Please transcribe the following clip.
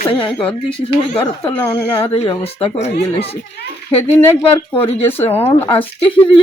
ঘর দিছি, সেই ঘরের তলে অন্য আর এই অবস্থা করে গেলেছে। সেদিন একবার করে গেছে, অন আজকে।